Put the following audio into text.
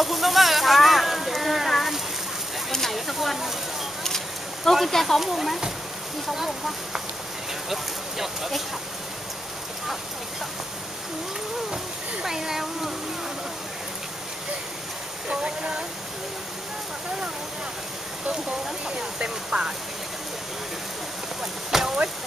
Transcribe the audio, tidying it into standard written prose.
ขอบคุณมากมากๆนะคะ เดี๋ยวเจอกัน วันไหนสักวัน เออกุญแจซ้อมวงไหม มีซ้อมวงป่ะ เอ็กซ์ ไปแล้ว โก้นะ เต็มปาก เคี้ยวเว้ย